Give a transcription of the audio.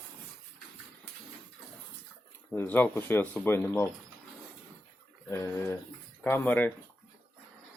Жалко, що я з собою не мав камери.